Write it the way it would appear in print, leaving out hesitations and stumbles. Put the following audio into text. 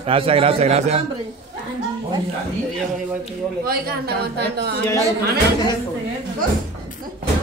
Gracias, gracias, gracias. Oiga, anda aguantando hambre.